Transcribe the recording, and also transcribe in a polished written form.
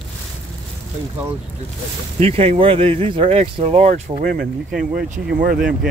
Clean clothes. Just like that. You can't wear these. These are extra large for women. You can't wear. You can wear them, can't.